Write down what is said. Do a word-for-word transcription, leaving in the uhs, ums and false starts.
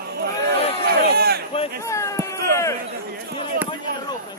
Juez, juez.